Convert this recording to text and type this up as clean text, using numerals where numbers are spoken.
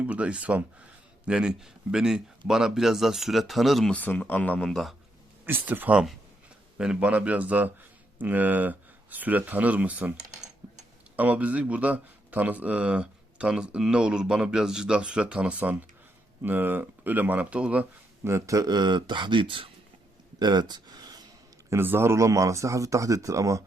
Burada istifham. Yani bana biraz daha süre tanır mısın anlamında. İstifham. Yani bana biraz daha süre tanır mısın? Ama biz burada ne olur bana birazcık daha süre tanısan. Öyle manada o da tahdit. Evet. Yani zahar olan manası hafif tahdittir ama.